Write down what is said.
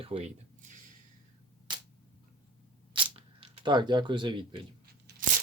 Вийде. Так, дякую за відповідь.